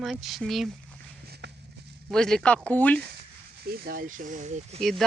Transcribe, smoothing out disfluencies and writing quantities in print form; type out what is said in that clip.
Смачні. Возле какуль. І далі великі. І.